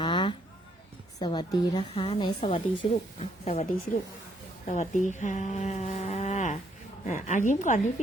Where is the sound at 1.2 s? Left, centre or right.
Centre.